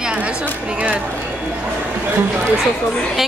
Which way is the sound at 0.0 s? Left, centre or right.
Centre.